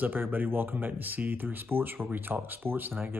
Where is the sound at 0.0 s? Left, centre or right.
Right.